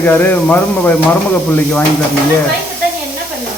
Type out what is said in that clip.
இருக்காரு. மருமக பிள்ளைக்கு வாங்கி தரலையே. வாங்கி கொடுத்தா நீ என்ன பண்ணுவ?